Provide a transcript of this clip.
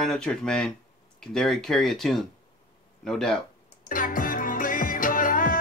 Upchurch, man, can carry a tune, no doubt.